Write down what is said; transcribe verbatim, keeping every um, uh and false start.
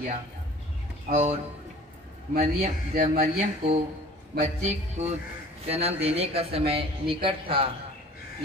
और मरियम जब मरियम को बच्चे को जन्म देने का समय निकट था।